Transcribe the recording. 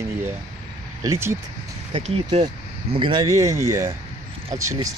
Летит какие-то мгновения от.